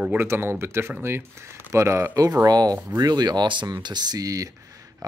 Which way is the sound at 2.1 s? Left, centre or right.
Right.